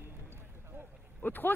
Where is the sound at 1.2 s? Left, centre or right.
Left.